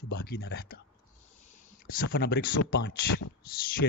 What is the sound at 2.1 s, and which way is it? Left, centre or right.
Speech, left.